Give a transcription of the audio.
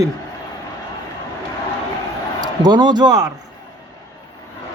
গণজোয়ার।